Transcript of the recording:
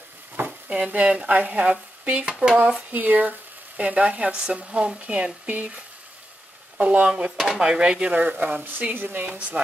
And then I have beef broth here, and I have some home canned beef along with all my regular seasonings.